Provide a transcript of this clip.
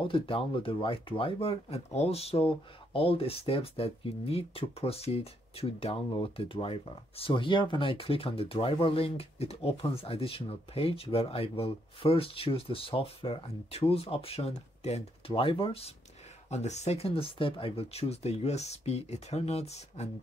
To download the right driver and also all the steps that you need to proceed to download the driver. So here when I click on the driver link, it opens additional page where I will first choose the software and tools option, then drivers. On the second step, I will choose the USB Ethernet and